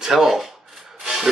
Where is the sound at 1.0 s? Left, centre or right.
Centre.